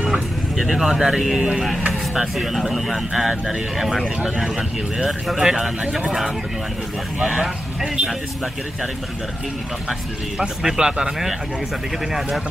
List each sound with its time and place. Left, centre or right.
0.6 s speech: centre
10.4 s speech: centre